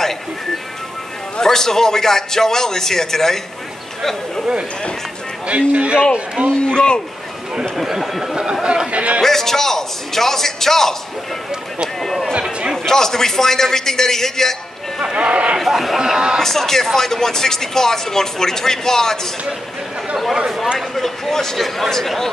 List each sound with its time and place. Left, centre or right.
1.4 s speech: centre
5.7 s a man's voice: right
6.6 s a man's voice: left
7.7 s speech: centre
8.6 s speech: right
9.2 s speech: centre
12.0 s chatter: centre
12.7 s speech: centre
15.1 s speech: right
15.6 s speech: centre
16.0 s speech: centre
16.3 s speech: centre
20.9 s speech: centre